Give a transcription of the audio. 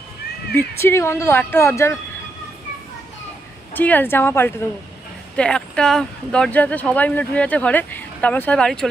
বিচ্ছিরি গন্ধ তো একটা দরজার। ঠিক আছে, জামা পাল্টে দেবো। তো একটা দরজাতে সবাই মিলে ঢুকে যাচ্ছে ঘরে, তারপর সবাই বাড়ি চলে।